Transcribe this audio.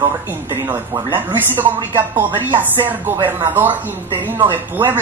Interino de Puebla? Luisito Comunica podría ser gobernador interino de Puebla.